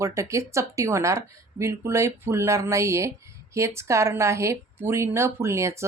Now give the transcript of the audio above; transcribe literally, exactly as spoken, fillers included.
टक्के चपटी होणार, बिलकुलही फुलणार नाही आहे. हेच कारण आहे पुरी न फुलण्याचं.